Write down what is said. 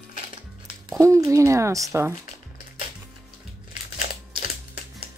Cum vine asta?